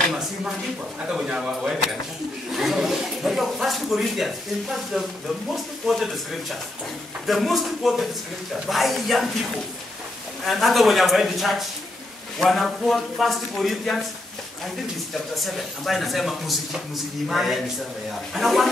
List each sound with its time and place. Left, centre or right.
1.0 s speech: centre
7.2 s speech: centre
10.4 s speech: centre
15.3 s speech: centre